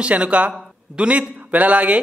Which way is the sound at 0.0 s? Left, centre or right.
Right.